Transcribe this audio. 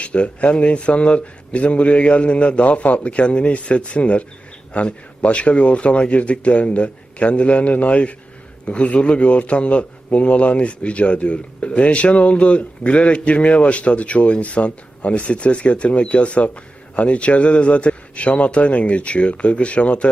İşte hem de insanlar bizim buraya geldiğinde daha farklı kendini hissetsinler. Hani başka bir ortama girdiklerinde kendilerini naif, huzurlu bir ortamda bulmalarını rica ediyorum. Değişen oldu. Gülerek girmeye başladı çoğu insan. Hani stres getirmek yasak. Hani içeride de zaten şamatayla geçiyor. Gırgır şamata.